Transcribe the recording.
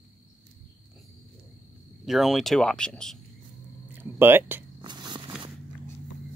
Your only two options. But